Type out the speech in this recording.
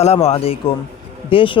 আসসালামু আলাইকুম। দেশ।